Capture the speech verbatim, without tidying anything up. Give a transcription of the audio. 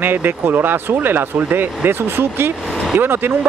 De color azul, el azul de, de Suzuki. Y bueno, tiene un